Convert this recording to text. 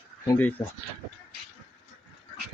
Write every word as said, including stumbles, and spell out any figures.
Yun guys, oh.